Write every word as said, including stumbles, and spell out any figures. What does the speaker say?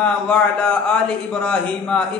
व अला आलि इब्राहीम।